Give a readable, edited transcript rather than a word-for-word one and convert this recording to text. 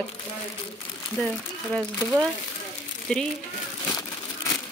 Да, раз, два, три.